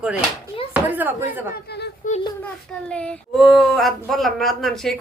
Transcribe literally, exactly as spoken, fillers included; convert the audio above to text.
করে। পরে যাবা, পরে যাবা। ও বললাম না আদনান সেই।